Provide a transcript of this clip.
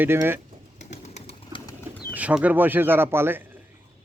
এই ডিমে শখের বয়সে যারা পালে।